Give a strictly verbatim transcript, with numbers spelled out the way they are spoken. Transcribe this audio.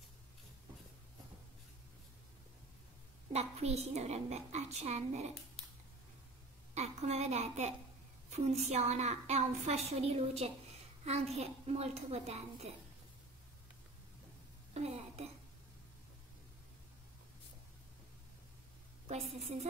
Da qui si dovrebbe accendere. Eh, come vedete funziona e ha un fascio di luce anche molto potente. Vedete? Questo è senza